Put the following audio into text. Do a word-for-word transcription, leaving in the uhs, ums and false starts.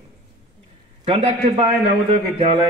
Conducted by Navodaya Vidyalaya.